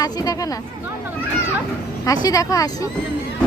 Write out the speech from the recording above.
হাসি দেখো না, হাসি দেখো, হাসি।